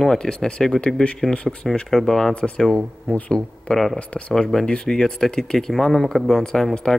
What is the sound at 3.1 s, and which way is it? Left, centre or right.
Speech, left.